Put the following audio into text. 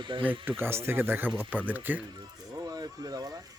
আমি একটু কাছ থেকে দেখাবো আপনাদেরকে।